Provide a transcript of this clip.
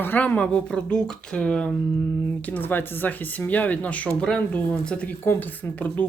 Програма або продукт, який називається "Захист сім'я" від нашого бренду. Це такий комплексний продукт.